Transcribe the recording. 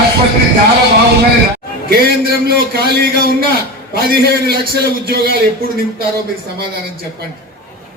ఆసుపత్రి చాలా బాగుందని. కేంద్రంలో ఖాళీగా ఉన్న 15 లక్షల ఉద్యోగాలు ఎప్పుడు నింపుతారో మీరు సమాధానం చెప్పండి.